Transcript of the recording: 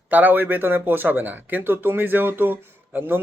তারা ওই বেতনে পৌঁছাবে না। কিন্তু তুমি যেহেতু